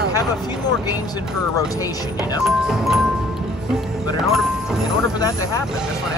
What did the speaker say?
Have a few more games in her rotation, you know? But in order for that to happen, this one.